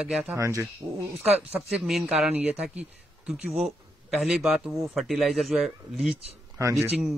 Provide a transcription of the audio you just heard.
गया था। हाँ जी। उसका सबसे मेन कारण ये था कि क्योंकि वो पहली बात वो फर्टिलाइजर जो है लीचिंग।